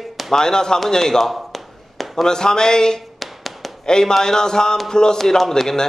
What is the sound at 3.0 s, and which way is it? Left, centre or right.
Music, centre.